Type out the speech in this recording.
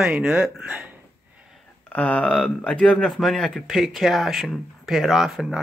Buying it. I do have enough money I could pay cash and pay it off and not